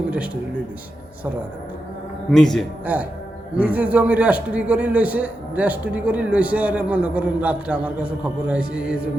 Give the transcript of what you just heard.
Registry লই লইছে সরকার। নিজে? হ্যাঁ, নিজে জমি রেজিস্ট্রি করে লইছে, রেজিস্ট্রি করে লইছে। আর মনে করেন রাত্রে আমার কাছে খবর আইছে এই জমি।